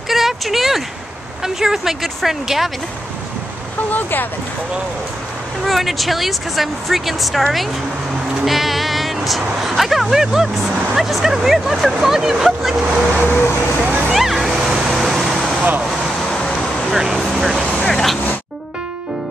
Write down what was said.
Good afternoon. I'm here with my good friend Gavin. Hello, Gavin. Hello. And we're going to Chili's because I'm freaking starving. And I got weird looks. I just got a weird look from vlogging in public. Yeah. Well, fair enough. Fair enough. Fair enough.